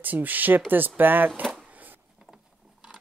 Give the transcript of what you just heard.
To ship this back.